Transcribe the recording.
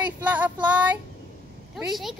Flutter fly. Don't shake.